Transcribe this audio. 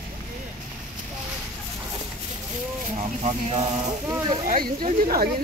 감사합니다. 아, 인절미가 아니네.